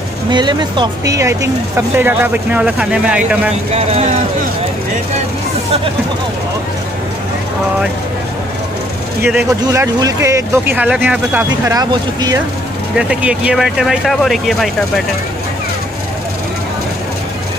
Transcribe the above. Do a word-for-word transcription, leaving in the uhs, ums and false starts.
मेले में softy I think सबसे ज़्यादा बिकने वाला खाने में आइटम है। और ये देखो झूला झूल के एक दो की हालत यहाँ पे काफ़ी ख़राब हो चुकी है। जैसे कि एक ये बैठे भाई साहब और एक ये भाई साहब बैठे।